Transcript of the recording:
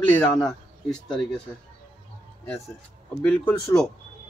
ले जाना इस तरीके से ऐसे, और बिल्कुल स्लो।